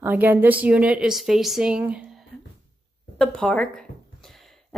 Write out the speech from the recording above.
Again, this unit is facing the park.